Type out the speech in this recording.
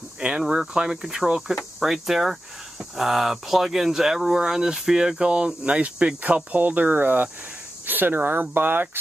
and rear climate control right there. Plug-ins everywhere on this vehicle. Nice big cup holder, center arm box.